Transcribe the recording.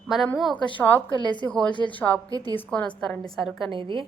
మనము ఒక షాప్కి వెళ్ళేసి హోల్సేల్ షాప్కి తీసుకొని వస్తారండి సరుకు అనేది.